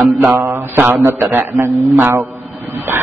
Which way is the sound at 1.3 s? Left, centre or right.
Right.